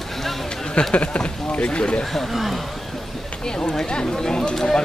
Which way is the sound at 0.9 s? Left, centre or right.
Left.